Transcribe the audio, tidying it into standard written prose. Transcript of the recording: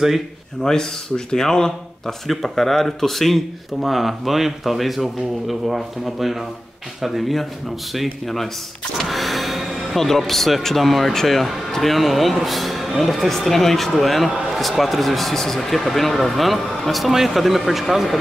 Aí, é nóis, hoje tem aula, tá frio pra caralho, tô sem tomar banho, talvez eu vou tomar banho na academia, não sei, e é nóis. Olha o drop set da morte aí, ó, treinando ombros, o ombro tá extremamente doendo, fiz 4 exercícios aqui, acabei não gravando, mas tamo aí, academia perto de casa.